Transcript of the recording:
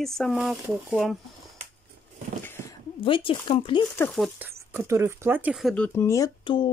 И сама кукла. В этих комплектах, вот, которые в платьях идут, нету.